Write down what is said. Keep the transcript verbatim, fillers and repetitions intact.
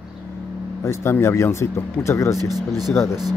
Ahí está mi avioncito. Muchas gracias. Felicidades.